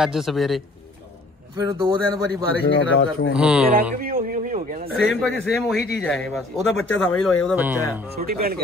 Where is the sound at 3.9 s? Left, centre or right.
Right.